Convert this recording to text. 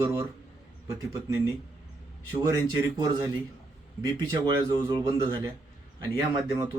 शुगरवर पती पत्नींनी शुगर यांची रिकवर झाली, बीपीच्या गोळ्या जवळजवळ बंद झाल्या आणि या माध्यमातून.